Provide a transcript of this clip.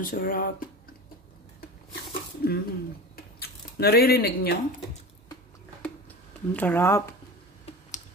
Sarap. Naririnig niyo? Ang sarap.